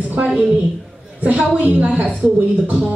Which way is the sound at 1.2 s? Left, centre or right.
Right.